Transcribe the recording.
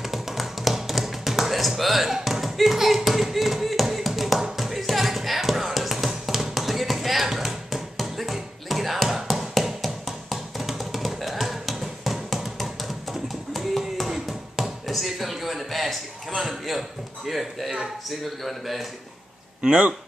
Ooh, that's fun. He's got a camera on us. Look at the camera. Look at Abba. Let's see if it'll go in the basket. Come on, here, David. See if it'll go in the basket. Nope.